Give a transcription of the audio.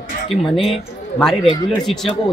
કે મને મારે રેગ્યુલર શિક્ષકો.